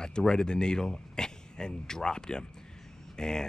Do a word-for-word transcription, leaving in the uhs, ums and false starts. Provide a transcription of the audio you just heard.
I threaded the needle and dropped him. And